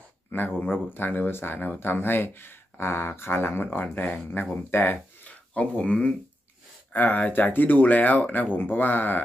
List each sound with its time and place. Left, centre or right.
0.3 s speech: left
5.5 s speech: left
6.9 s speech: left